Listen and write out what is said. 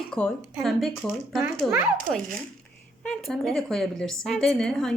Koy, pembe koy, pembe de olur. Mavi koyayım. Mantıklı. Pembe de koyabilirsin. Dene. Hangi